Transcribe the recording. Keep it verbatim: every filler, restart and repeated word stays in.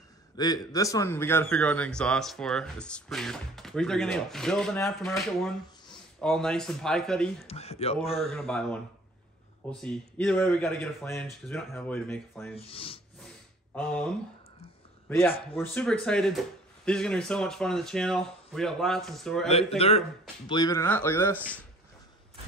They, this one we gotta figure out an exhaust for. It's pretty. We're either gonna build an aftermarket one, all nice and pie cutty, yep. Or we're gonna buy one. We'll see. Either way, we gotta get a flange because we don't have a way to make a flange. Um, but yeah, we're super excited. These are gonna be so much fun on the channel. We have lots in store. Everything They, they're, from, believe it or not, like this.